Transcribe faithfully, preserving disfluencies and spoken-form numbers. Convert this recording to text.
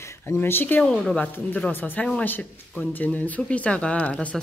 아니면 시계용으로 만들어서 사용하실 건지는 소비자가 알아서.